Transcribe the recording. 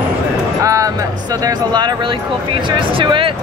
So there's a lot of really cool features to it.